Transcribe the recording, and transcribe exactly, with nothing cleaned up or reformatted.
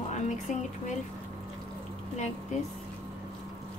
I'm mixing it well like this.